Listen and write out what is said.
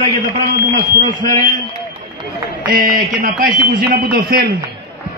Για το πράγμα που μας πρόσφερε και να πάει στην κουζίνα που το θέλουν.